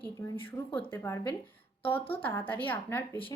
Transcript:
Treatment শুরু করতে পারবেন, তত তাড়াতাড়ি আপনার পেশেন্ট।